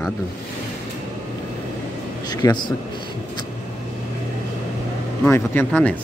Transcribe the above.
Acho que essa aqui. Não, eu vou tentar nessa.